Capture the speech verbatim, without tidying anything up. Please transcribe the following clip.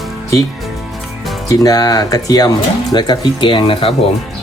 พริก จินดากระเทียมและก็พริกแกงนะครับผม